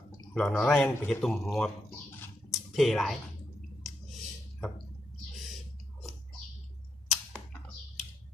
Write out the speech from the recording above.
หล่อหนอนในมันไปเฮ็ดตุ่มหัว เท่หลาย ครับ